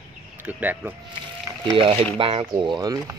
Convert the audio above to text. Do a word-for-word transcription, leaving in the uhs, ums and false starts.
Cực đẹp luôn. Thì uh, hình ba của.